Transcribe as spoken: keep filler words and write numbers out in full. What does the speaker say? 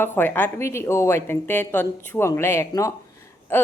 ข่อยอัดวิดีโอไว้ตั้งแต่ตอนช่วงแรกเนาะ